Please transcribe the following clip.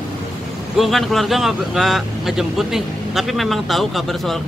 Gung, kan keluarga nggak ngejemput nih, tapi memang tahu kabar soal